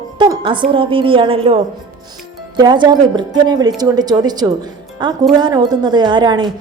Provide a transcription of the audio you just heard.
മൊത്തം അസൂറ ബീവിയാണല്ലോ. രാജാവ് ഭൃത്യനെ വിളിച്ചുകൊണ്ട് ചോദിച്ചു, ആ ഖുർആൻ ഓതുന്നത് ആരാണ്?